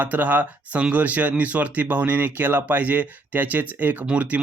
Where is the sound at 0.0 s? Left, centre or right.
Right.